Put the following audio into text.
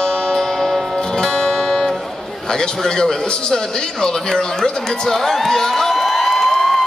I guess we're going to go with this is Dean Rowland here on rhythm guitar and piano.